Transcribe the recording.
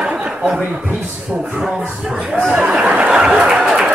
Of a peaceful transport.